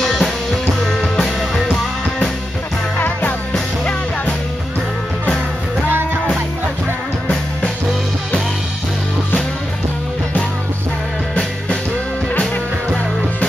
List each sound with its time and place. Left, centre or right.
0.0 s music: centre
3.0 s music: left
3.5 s music: left